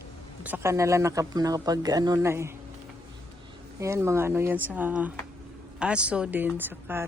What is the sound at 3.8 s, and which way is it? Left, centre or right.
Speech, centre.